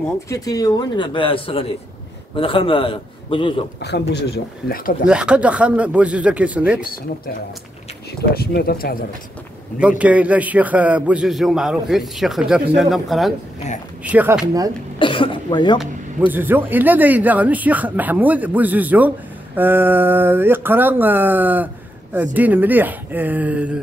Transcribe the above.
Tefkiḍ i yiwen, yesseɣli-t. Win axxam Buzuzu. Axxam Buzuzu. Lḥeq-d. Lḥeq-d axxam Buzuzu, ki tessneḍ. Tessneḍ, ciṭuḥ acemma ad thedreḍ. Donc, yella Ccix Buzuzu meɛruf-it, ccix d afennan ameqqran. Ccix afennan, waya, Buzuzu. Yella dayen daɣen Ccix Meḥmud Buzuzu, iqra ddin mliḥ,